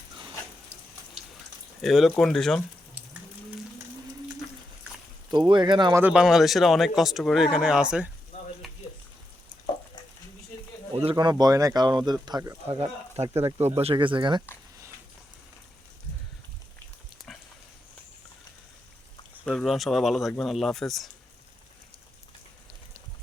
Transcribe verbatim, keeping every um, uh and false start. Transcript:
এই হলো কন্ডিশন। তবু এখানে আমাদের বাংলাদেশেরা অনেক কষ্ট করে এখানে আছে, ওদের কোনো ভয় নাই, কারণ ওদের থাকা থাকা থাকতে থাকতে অভ্যাস হয়ে গেছে এখানে। তো এভরিওয়ান, সবাই ভালো থাকবেন, আল্লাহ হাফেজ।